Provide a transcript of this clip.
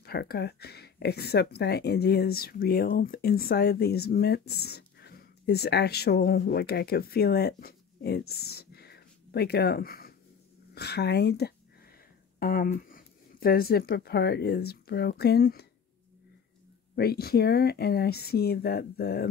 Parka, except that it is real. Inside of these mitts is actual, like I could feel it. It's like a hide. The zipper part is broken right here, and I see that the